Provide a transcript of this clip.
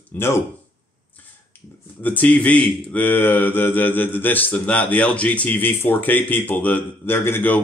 No. The TV, the this and that, the LG TV 4K people, they're going to go,